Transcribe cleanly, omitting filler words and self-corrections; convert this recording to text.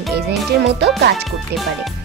এজেন্টের মতো কাজ করতে পারে।